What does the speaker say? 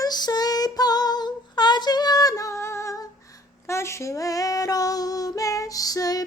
슬퍼하지 않아. 다시 외로움에.